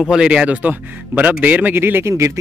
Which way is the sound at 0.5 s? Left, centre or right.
Right.